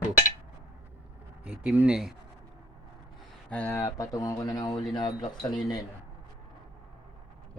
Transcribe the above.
Itim na eh. Patungan ko na ng huli na blocks kanina eh. No?